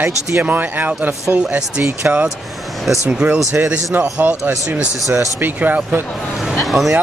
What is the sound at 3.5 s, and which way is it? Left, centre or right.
Speech, right.